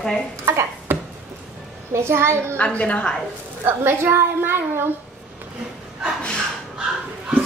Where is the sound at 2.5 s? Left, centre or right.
Left.